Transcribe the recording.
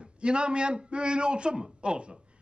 İnanmayan böyle olsun mu? Olsun.